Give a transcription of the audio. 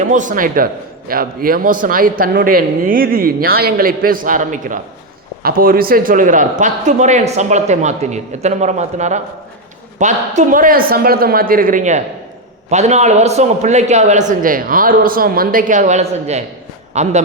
Emotion ஆயிட்டார். Emotion ஆகி தன்னுடைய நீதி நியாயங்களை பேச ஆரம்பிக்கிறார். அப்போ ஒரு விஷயம் சொல்லுகிறார், 10 முறை என் சம்பளத்தை மாற்றினீர். எத்தனை முறை மாற்றினாரா? 10 முறை என் சம்பளத்தை மாற்றிருக்கிறீங்க. 14 வருஷம் உங்கள் பிள்ளைக்காக வேலை செஞ்சேன், 6 வருஷம் மந்தைக்காக வேலை செஞ்சேன். அந்த